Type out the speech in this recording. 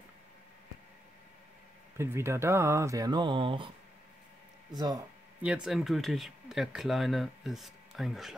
Bin wieder da, wer noch? So, jetzt endgültig, der Kleine ist eingeschlafen.